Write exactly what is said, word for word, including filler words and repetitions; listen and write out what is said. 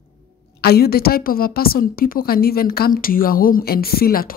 Are you the type of a person people can even come to your home and feel at